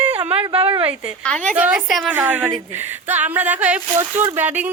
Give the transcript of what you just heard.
আমার বাবার বাড়িতে। আমিও চলে এসেছি আমার বাবার বাড়িতে। তো আমরা দেখো এই প্রচুর ব্যাডিং।